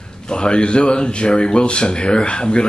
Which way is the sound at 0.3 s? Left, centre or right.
Left.